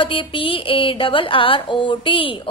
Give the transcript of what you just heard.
होती है? PARROT।